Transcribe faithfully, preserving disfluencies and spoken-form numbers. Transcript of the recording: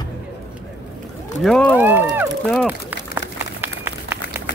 Yo, good job.